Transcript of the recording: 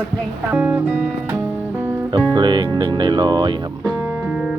เพลงตาม กับเพลงหนึ่งในร้อยครับ